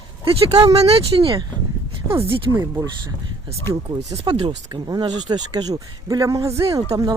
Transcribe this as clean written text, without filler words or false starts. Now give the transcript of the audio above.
Ти чекав мене чи ні? Ну, з дітьми більше спілкується, з подростками. Вона же ж теж кажу, біля магазину там на.